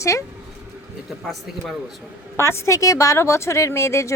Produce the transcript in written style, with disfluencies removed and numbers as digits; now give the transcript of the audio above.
এটা 5 থেকে 12 বছর। 5 থেকে 12 বছরের মেয়েদের।